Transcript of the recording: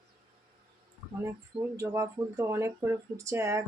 অনেক ফুল, জবা ফুল তো অনেক করে ফুটছে। এক।